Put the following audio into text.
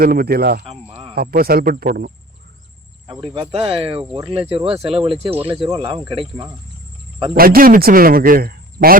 பத்தியலா? ஆமாம். அப்போ சல்பேட் போடணும். அப்படி பார்த்தா 1 லட்ச ரூபா செலவழிச்சு 1 லட்ச ரூபா லாபம் கிடைக்குமா? வைக்கிறது மிச்சம் இல்லை நமக்கு. மாடு.